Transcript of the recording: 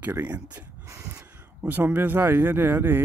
Klockrent. Och som vi säger där, det